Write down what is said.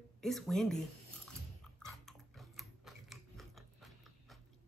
It's windy.